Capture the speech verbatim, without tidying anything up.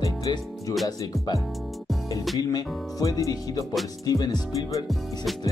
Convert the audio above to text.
Tres Jurassic Park. El filme fue dirigido por Steven Spielberg y se estrenó.